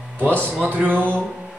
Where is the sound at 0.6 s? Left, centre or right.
Right.